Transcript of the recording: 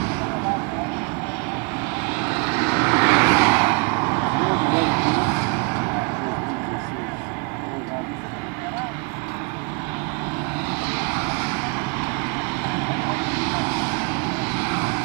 (no speech)